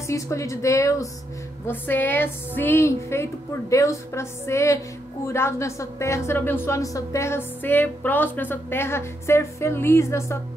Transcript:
Sim escolhido de Deus. Você é sim feito por Deus para ser curado nessa terra, ser abençoado nessa terra, ser próspero nessa terra, ser feliz nessa